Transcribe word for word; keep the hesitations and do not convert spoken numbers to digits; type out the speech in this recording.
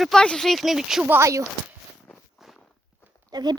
Пальців своїх не відчуваю. Так, я.